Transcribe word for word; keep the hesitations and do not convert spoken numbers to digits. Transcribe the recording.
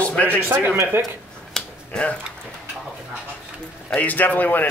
There's your second mythic. Yeah. Uh, he's definitely winning.